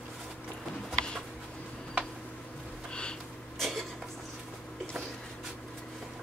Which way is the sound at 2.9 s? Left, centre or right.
Centre.